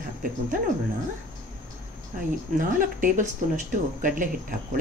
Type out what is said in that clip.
ಹಾಕಬೇಕು ಅಂತ ನೋಡೋಣ. 4 ಟೇಬಲ್ ಸ್ಪೂನಷ್ಟು ಕಡಲೆ ಹಿಟ್ಟು ಹಾಕ್ಕೊಳ್ಳಿ.